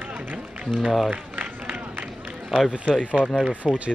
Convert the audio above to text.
No. Over 35 and over 40.